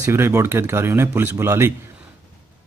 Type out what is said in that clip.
Sewerage board के अधिकारियों ने पुलिस बुला ली।